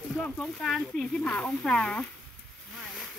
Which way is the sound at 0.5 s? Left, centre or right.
Centre.